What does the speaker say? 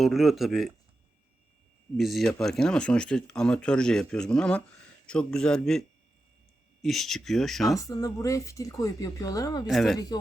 Zorluyor tabii bizi yaparken ama sonuçta amatörce yapıyoruz bunu ama çok güzel bir iş çıkıyor şu an. Aslında buraya fitil koyup yapıyorlar ama biz tabii ki o